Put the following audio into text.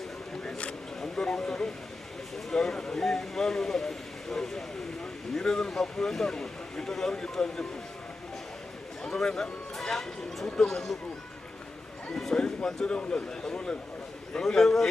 అందరూ ఉంటారు. జాగ్రత్త. మీ ఇన్వాల్వ్ కాదు. మీరేదైనా తప్పు చేస్తే అడుగు, గిట్ట కాదు గిట్ట అని చెప్పి. అర్థమైందా? చూద్దాం ఎందుకు. నువ్వు సైజు మంచిగానే ఉన్నది, పర్వాలేదు, పర్వాలేదు.